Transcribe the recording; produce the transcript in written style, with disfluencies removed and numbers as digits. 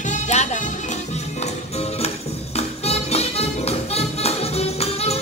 Giada.